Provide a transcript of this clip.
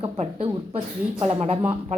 பட்டு உற்பத்தியை பல.